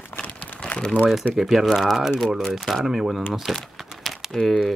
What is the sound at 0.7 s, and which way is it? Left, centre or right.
Speech, left.